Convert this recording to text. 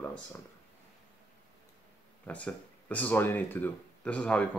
Sender. That's it. This is all you need to do. This is how you